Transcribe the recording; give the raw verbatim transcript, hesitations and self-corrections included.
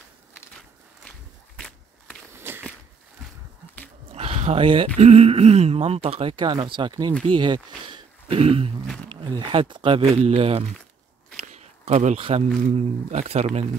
هاي منطقة كانوا ساكنين بيها لحد قبل قبل خم أكثر من.